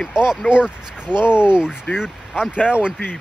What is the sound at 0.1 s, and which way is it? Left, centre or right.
Speech, right.